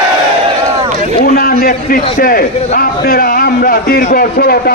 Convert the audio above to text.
উনার নেতৃত্বে আপনারা আমরা দীর্ঘ 16টা।